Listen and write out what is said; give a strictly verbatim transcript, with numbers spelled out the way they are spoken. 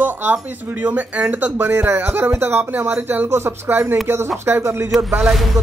तो आप इस वीडियो में एंड तक बने रहे। अगर अभी तक आपने हमारे चैनल को सब्सक्राइब नहीं किया तो सब्सक्राइब कर लीजिए और बेल आइकन को।